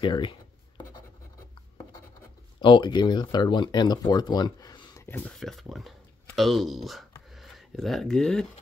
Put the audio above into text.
Scary. Oh, it gave me the third one and the fourth one and the fifth one. Oh, is that good?